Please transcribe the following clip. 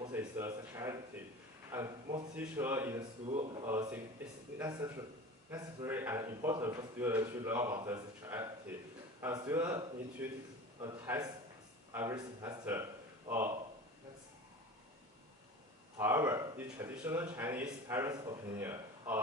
What is the sexuality? And most teachers in the school think it's necessary and important for students to learn about the sexuality. And students need to take a test every semester. Next. However, in traditional Chinese parents' opinion,